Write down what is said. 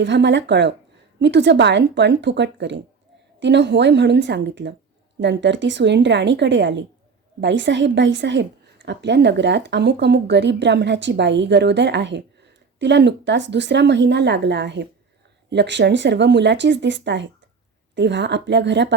तेव्हा मला कळव, मी तुझं बाळंतपण फुकट करीन. तिनं होय म्हणून सांगितलं. नंतर ती सुईण राणीकडे आली. बाईसाहेब, बाईसाहेब, आपल्या नगरात अमुक अमुक गरीब ब्राह्मणाची बाई गरोदर आहे. तिला नुकताच दुसरा महिना लागला आहे. लक्षण सर्व मुलाचीच दिसत आहेत. तेव्हा आपल्या घरापासून.